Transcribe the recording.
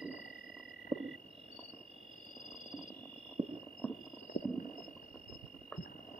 (no speech)